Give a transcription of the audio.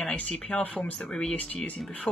DNACPR forms that we were used to using before.